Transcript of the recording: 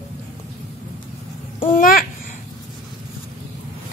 Nak.